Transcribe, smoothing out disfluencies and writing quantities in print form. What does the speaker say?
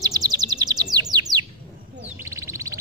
(no speech)